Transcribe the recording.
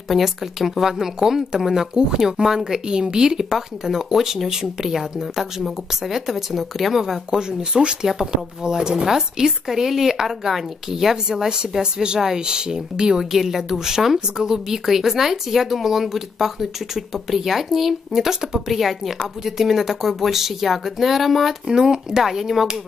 По нескольким ванным комнатам и на кухню. Манго и имбирь. И пахнет оно очень-очень приятно. Также могу посоветовать, оно кремовое, кожу не сушит. Я попробовала один раз. Из Карелии Органики я взяла себе освежающий биогель для душа с голубикой. Вы знаете, я думала, он будет пахнуть чуть-чуть поприятней. Не то что поприятнее, а будет именно такой больше ягодный аромат. Ну, да, я не могу его